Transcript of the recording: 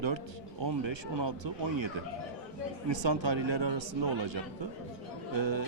4, 15, 16, 17 Nisan tarihleri arasında olacaktı.